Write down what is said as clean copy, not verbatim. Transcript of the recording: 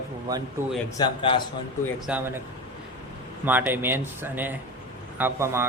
1 2 exam, class 1 2 exam અને માટે men's અને આપવામાં.